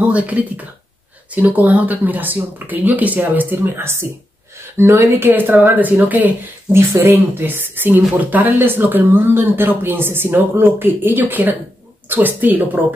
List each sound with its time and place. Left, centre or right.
0.0 s speech: right
5.2 s speech: right